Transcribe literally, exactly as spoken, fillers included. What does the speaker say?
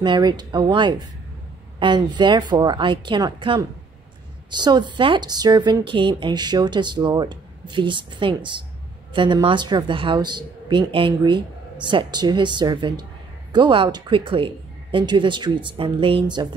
Married a wife, and therefore I cannot come. So that servant came and showed his Lord these things. Then the master of the house, being angry, said to his servant, "Go out quickly into the streets and lanes of the